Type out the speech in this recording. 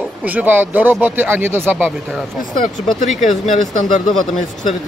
używa do roboty, a nie do zabawy telefonu. Wystarczy, bateryjka jest w miarę standardowa, tam jest 4000.